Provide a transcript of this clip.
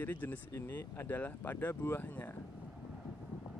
Ciri jenis ini adalah pada buahnya.